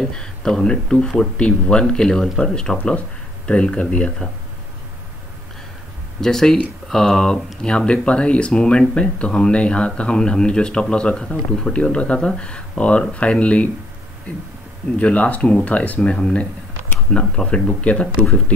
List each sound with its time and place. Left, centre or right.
0.0 s speech: centre
6.2 s speech: centre
15.0 s speech: left